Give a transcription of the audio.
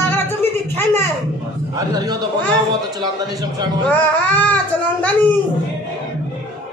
जमी दिखे ना। अरे हरियो तो बोला वो तो चलांदा नहीं शमशान वाला। हाँ, चलांदा नहीं।